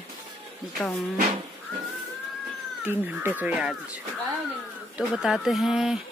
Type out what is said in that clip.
तो हम 3 घंटे सोए आज। तो बताते हैं।